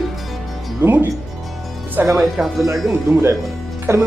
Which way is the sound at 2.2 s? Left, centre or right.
Centre.